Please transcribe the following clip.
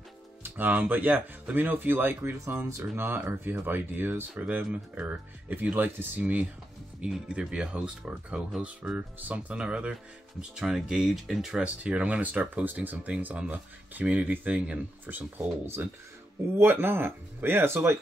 But yeah, let me know if you like readathons or not, or if you have ideas for them, or if you'd like to see me either be a host or a co-host for something or other. I'm just trying to gauge interest here, and I'm going to start posting some things on the community thing and for some polls and whatnot. But yeah, so like